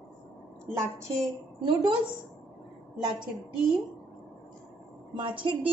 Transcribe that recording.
লাগছে নুডলস, লাগছে ডিম, মাছের ডিম।